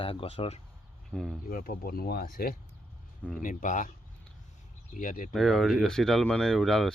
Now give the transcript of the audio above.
গছৰ কিবাৰ পৰা বনোৱা আছে। এনে বাঁহ ইয়াত এই ৰছীডাল মানে উডাল।